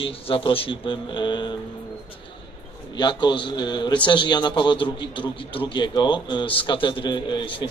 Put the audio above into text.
Zaprosiłbym jako rycerzy Jana Pawła II z katedry Św.